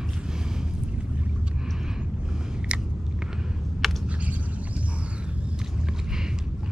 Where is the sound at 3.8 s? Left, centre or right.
Centre.